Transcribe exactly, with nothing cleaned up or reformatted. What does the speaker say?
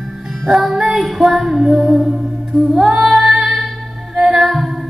Dónde y cuándo tú volverás.